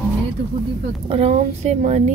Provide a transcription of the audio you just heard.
मैं तो खुद ही आराम से मानी।